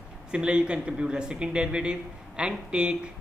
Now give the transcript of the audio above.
Similarly, you can compute the second derivative and take